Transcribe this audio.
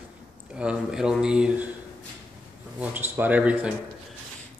It'll need, well, just about everything.